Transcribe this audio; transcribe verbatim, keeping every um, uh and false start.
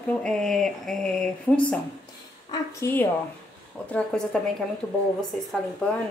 é, é, função. Aqui, ó, outra coisa também que é muito boa você estar limpando.